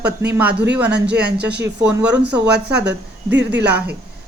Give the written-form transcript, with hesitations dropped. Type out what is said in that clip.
पत्नी माधुरी वनंजे यांच्याशी फोनवरून संवाद साधत धीर दिला आहे.